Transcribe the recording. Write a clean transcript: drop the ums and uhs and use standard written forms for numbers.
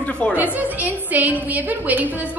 To Florida. This is insane. We have been waiting for this.